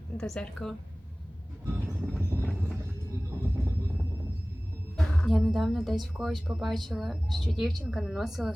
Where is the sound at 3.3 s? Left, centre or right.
Right.